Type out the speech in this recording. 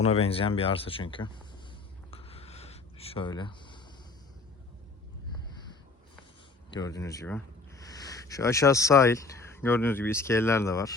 Buna benzeyen bir arsa çünkü. Şöyle. Gördüğünüz gibi. Şu aşağı sahil. Gördüğünüz gibi iskeleler de var.